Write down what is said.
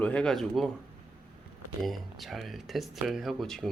해가지고 예, 잘 테스트를 하고 지금.